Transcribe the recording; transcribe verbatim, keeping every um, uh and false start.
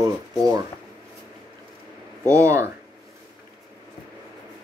Four. Four.